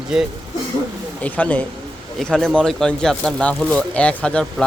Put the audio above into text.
যে এখানে এখানে মনে করেন যে আপনার না হলো 1000 প্লাস।